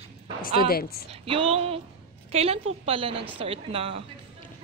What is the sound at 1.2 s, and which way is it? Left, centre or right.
A woman's voice, right.